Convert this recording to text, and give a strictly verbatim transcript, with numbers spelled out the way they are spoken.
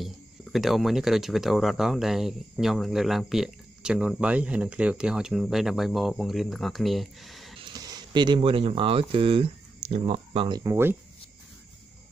វីដេអូមួយនេះក៏ដូចជាវីដេអូរាល់ដងដែលខ្ញុំនឹងលើកឡើងពាក្យចំនួនបីហើយនិងឃ្លាឧទាហរណ៍ចំនួនបីដើម្បីមកបង្រៀនទាំងអស់គ្នា។ពាក្យទីមួយដែលខ្ញុំឲ្យគឺខ្ញុំមកបងលេខមួយ។